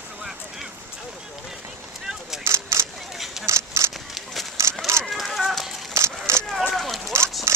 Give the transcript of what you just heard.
Popcorn to watch.